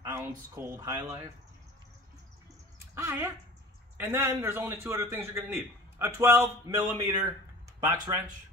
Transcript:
Ounce cold HyLife. Ah, yeah. And then there's only two other things you're gonna need. A 12 millimeter box wrench.